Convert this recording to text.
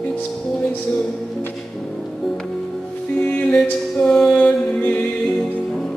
Its poison, feel it burn me.